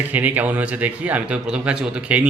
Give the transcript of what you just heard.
খেয়ে নিয়ে কেমন হয়েছে দেখি। আমি তো প্রথম খাচ্ছি, ও তো খেয়ে।